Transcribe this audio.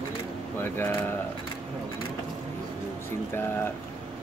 Kepada Ibu Sinta.